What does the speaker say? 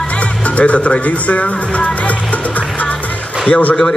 Это традиция. Я уже говорил.